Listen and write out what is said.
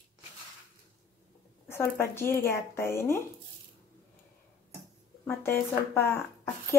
ಸ್ವಲ್ಪ ಜೀರಿಗೆ ಹಾಕ್ತಾಯಿದ್ದೀನಿ, ಮತ್ತು ಸ್ವಲ್ಪ ಅಕ್ಕಿ.